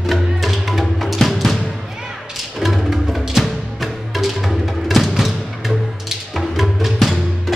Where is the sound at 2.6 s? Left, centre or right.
Centre.